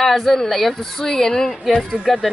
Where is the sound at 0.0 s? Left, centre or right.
Centre.